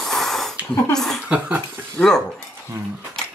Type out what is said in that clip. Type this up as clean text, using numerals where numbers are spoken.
热乎。嗯。